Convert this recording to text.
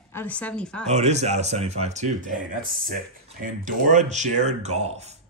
Out of 75. Oh, it is out of 75 too. Dang, that's sick. Pandora Jared Goff.